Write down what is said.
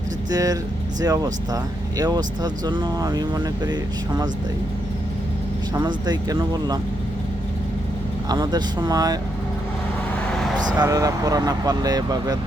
ছাত্রীদের যে অবস্থা, এ অবস্থার জন্য আমি মনে করি সমাজ দায়ী। সমাজ দায়ী কেন বললাম? আমাদের সময় স্যারেরা পড়া না পারলে বা।